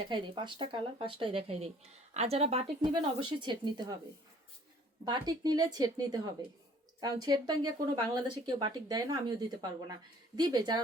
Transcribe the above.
দেখাই দিই, পাঁচটা কালার পাঁচটাই দেখাই দিই। আর যারা বাটিক নেবেন অবশ্যই ছেট নিতে হবে, বাটিক নিলে ছেট নিতে হবে, কারণ ছেট ব্যাঙ্গে কোনো বাংলাদেশে কেউ বাটিক দেয় না, আমিও দিতে পারবো না। দিবে যারা।